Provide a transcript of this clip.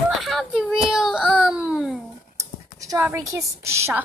I have the real, Strawberry Kiss.